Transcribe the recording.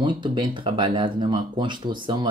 Muito bem trabalhado, né? Uma construção.